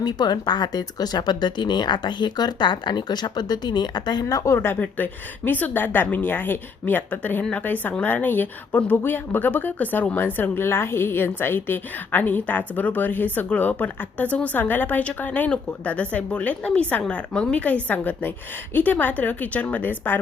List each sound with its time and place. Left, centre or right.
0.0 s speech: left
4.5 s a woman's voice: left